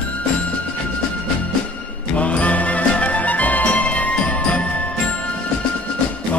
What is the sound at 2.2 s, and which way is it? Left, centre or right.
Music, left.